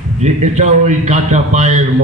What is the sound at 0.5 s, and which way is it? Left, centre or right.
A man's voice, right.